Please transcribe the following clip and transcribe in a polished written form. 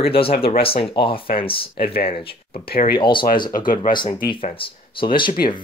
Does have the wrestling offense advantage, but Perry also has a good wrestling defense. So this should be a